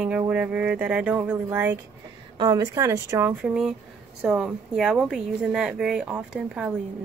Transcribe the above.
Or whatever that I don't really like. It's kind of strong for me. So yeah, I won't be using that very often, probably.